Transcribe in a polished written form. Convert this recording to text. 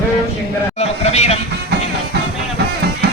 ఉగ్రవీరం.